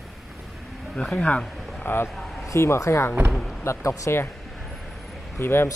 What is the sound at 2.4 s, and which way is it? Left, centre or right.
Speech, left.